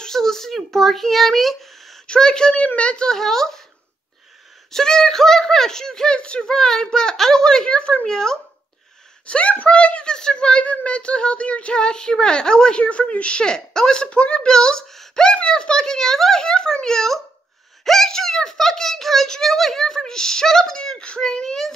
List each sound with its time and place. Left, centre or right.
0.0 s a sound: centre
0.7 s a child's voice: centre
2.0 s a child's voice: centre
2.5 s speech: left
3.1 s a child's voice: centre
4.6 s a child's voice: centre